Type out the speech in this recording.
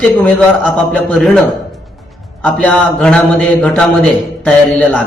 प्रत्येक उमेदवार आपापल्या परीनं आपल्या गणामध्ये, गटामध्ये तयारीला लागला.